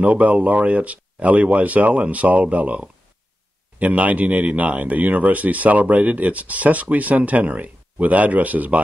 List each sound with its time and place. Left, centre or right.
0.0 s speech: right